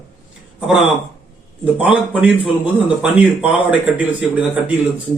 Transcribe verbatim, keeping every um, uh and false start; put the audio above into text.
அப்புறம் இந்த பாலக் பன்னீர்னு சொல்லும்போது அந்த பன்னீர் பாலாடை கட்டியில் செய்யக்கூடிய அந்த கட்டிகள் செஞ்சு.